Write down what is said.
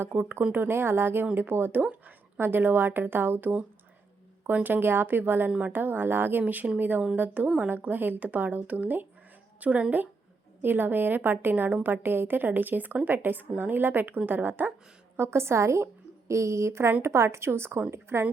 కుట్టుకుంటూనే అలాగే ఉండిపోవద్దు, మధ్యలో వాటర్ తాగుతూ కొంచెం గ్యాప్ ఇవ్వాలన్నమాట. అలాగే మిషన్ మీద ఉండొద్దు, మనకు కూడా హెల్త్ పాడవుతుంది. చూడండి, ఇలా వేరే పట్టి నడుం పట్టి అయితే రెడీ చేసుకొని పెట్టేసుకున్నాను. ఇలా పెట్టుకున్న తర్వాత ఒక్కసారి ఈ ఫ్రంట్ పార్ట్ చూసుకోండి. ఫ్రంట్.